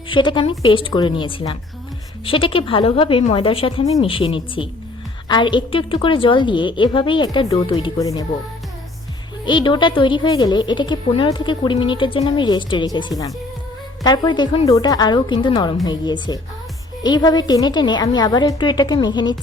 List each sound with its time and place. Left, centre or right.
0.1 s a woman's voice: centre
9.5 s a woman's voice: centre